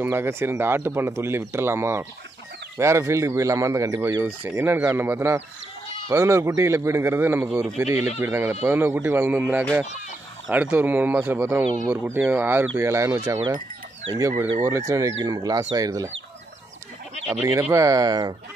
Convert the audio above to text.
சரி இந்த ஆட்டு பண்ண தொழிலை விட்டுறலாமா, வேறு ஃபீல்டுக்கு போயிடலாமான்னு கண்டிப்பாக யோசித்தேன். என்னென்னு காரணம் பார்த்தோன்னா 11 குட்டி இழப்பீடுங்கிறது நமக்கு ஒரு பெரிய இழப்பீடு தாங்க. அந்த 11 குட்டி வளர்ந்துருந்தாக்கா அடுத்த ஒரு 3 மாதத்தில் பார்த்தோன்னா ஒவ்வொரு குட்டியும் 6 to 7,000 வச்சா கூட எங்கேயோ போயிடுது. 1 லட்சம் இன்னைக்கு நமக்கு லாஸ் ஆகிடுதுல. அப்படிங்கிறப்ப.